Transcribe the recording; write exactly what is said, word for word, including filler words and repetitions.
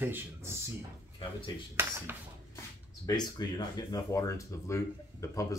C. Cavitation, C. So basically you're not getting enough water into the volute. The pump is